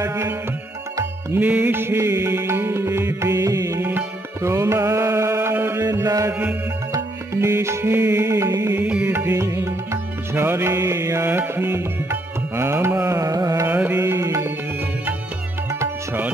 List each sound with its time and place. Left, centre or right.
0.0 s music: right
1.4 s music: right
1.8 s music: right
4.6 s carnatic music: right
5.9 s music: right
7.3 s music: right
8.5 s music: right
8.8 s music: centre
9.1 s music: right
13.1 s carnatic music: right
13.7 s music: right